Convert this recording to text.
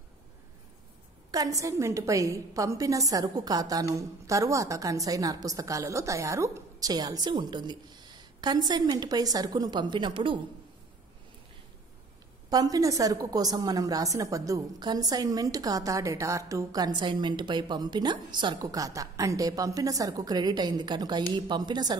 కన్సైన్మెంట్పై పంపిన సరుకు ఖాతాను తరువాత కన్సైనార్ పుస్తకాలలో తయారు చేయాల్సి ఉంటుంది. కన్సైన్మెంట్పై సరుకును పంపినప్పుడు పంపిన సరుకు కోసం మనం రాసిన పద్దు కన్సైన్మెంట్ ఖాతా డెటార్ టు కన్సైన్మెంట్పై పంపిన సరుకు ఖాతా. అంటే పంపిన సరుకు క్రెడిట్ అయింది కనుక ఈ పంపిన సరుకు.